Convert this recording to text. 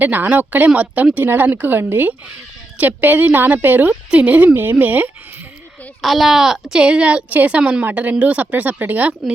అంటే నాన్న ఒక్కడే మొత్తం తినడనుకోండి, చెప్పేది నాన్న పేరు, తినేది మేమే. అలా చేసామన్నమాట రెండు సపరేట్ సపరేట్గా.